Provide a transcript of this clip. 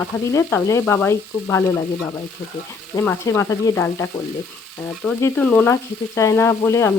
মাথা দিলে তাহলে বাবাই খুব ভালো লাগে বাবাই খেতে, মানে মাছের মাথা দিয়ে ডালটা করলে। তো যেহেতু নোনা খেতে চায় না বলে আমি।